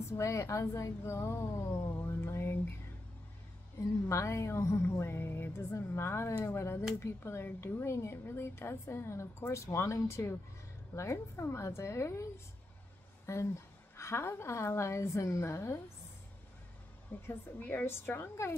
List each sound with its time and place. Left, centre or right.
0.2 s a woman's voice: left
4.1 s a woman's voice: left
13.3 s a woman's voice: left
17.3 s a woman's voice: left